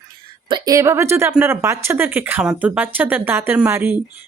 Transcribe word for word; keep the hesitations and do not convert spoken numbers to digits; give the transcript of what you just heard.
তো এভাবে যদি আপনারা বাচ্চাদেরকে খাওয়ান, তো বাচ্চাদের দাঁতের মাড়ি।